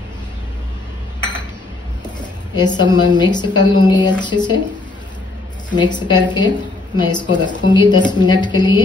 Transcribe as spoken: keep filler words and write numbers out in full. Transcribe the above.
ये सब मैं मिक्स कर लूँगी अच्छे से। मिक्स करके मैं इसको रखूँगी दस मिनट के लिए।